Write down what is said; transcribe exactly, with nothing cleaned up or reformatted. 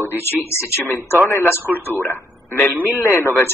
Si cimentò nella scultura. Nel millenovecento.